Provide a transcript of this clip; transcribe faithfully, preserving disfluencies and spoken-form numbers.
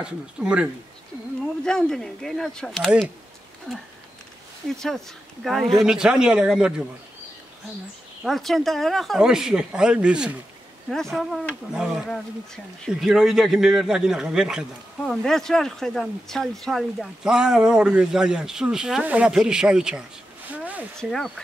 სტუმრები. მობრძანდნენ გენაცვალ. აი. იცოცხლე, გაი. მე მიცანია და გამარჯობა. ვალჩენდა არა ხო? ოში, აი მისმო. რას ლაპარაკობ, რა არ გიცანი. იქ რო იდექი მე ვერ დაგინახა, ვერ ხედავ. ხო, მეც ვერ ხედავ ცალი თვალიდან. და ორივე ძალიან, სულ ყველაფერი შავი ჩანს. აი, იცი რა.